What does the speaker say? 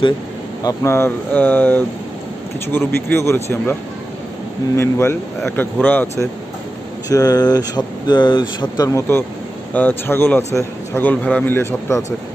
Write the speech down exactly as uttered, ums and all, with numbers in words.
আপনার কিছু গরু বিক্রিও করেছি আমরা। মিনওয়াইল একটা ঘোড়া আছে, সাত সাতটার মতো ছাগল আছে, ছাগল ভেড়া মিলিয়ে সাতটা আছে।